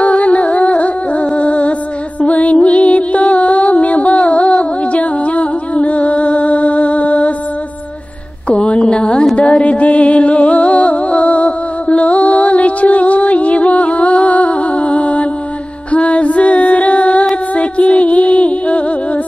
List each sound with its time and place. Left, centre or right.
0.0 s music: left
8.5 s a sound: left
9.4 s music: left
15.9 s female singing: left
17.6 s music: left